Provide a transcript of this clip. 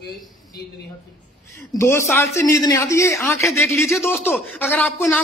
नींद नहीं आती। 2 साल से नींद नहीं आती। ये आंखें देख लीजिए दोस्तों, अगर आपको ना।